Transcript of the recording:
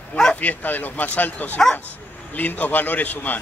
Una fiesta de los más altos y más lindos valores humanos.